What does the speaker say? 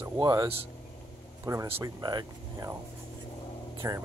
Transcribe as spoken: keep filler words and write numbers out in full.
It was, put them in a sleeping bag, you know, carry them.